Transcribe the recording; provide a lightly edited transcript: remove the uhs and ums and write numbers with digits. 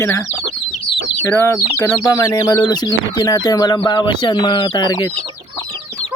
Ha. Pero ganun pa man eh, malulusog yung bitin natin. Walang bawas yan mga target.